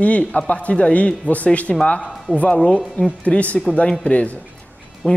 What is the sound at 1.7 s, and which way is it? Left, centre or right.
Speech, centre.